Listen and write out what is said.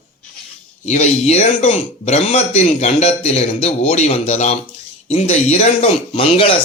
இவை இரண்டும் பிரம்மத்தின் கண்டத்திலிருந்து ஓடி வந்ததாம். இந்த இரண்டும் மங்கள.